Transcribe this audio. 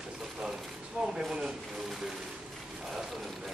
했었던 처음 해보는 배우들이 많았었는데.